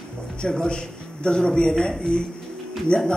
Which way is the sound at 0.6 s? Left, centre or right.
Left.